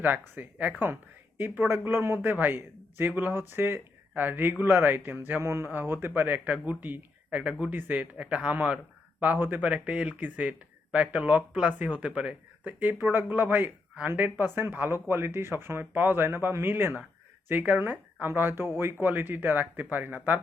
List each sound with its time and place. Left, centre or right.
0.0 s a man's voice: right